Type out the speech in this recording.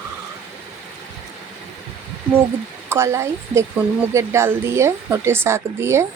মুগ কলাই, দেখুন মুগের ডাল দিয়ে, নোটে শাক দিয়ে।